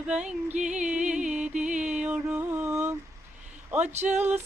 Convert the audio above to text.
Ben gidiyorum. Açıl.